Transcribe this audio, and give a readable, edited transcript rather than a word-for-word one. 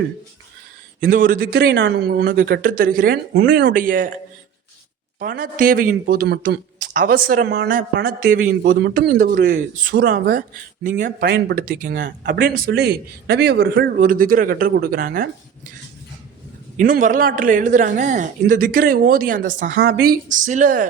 இந்த ஒரு திக்ரை நான் உனக்கு கற்றுத்தருகிறேன். உன்னுடைய பண தேவையின் போது மட்டும், அவசரமான பண தேவையின் போது மட்டும் இந்த ஒரு சூறாவை நீங்கள் பயன்படுத்திக்கங்க அப்படின்னு சொல்லி நபி அவர்கள் ஒரு திக்ரை கற்றுக் கொடுக்குறாங்க. இன்னும் வரலாற்றில் எழுதுகிறாங்க, இந்த திக்ரை ஓதிய அந்த சஹாபி சில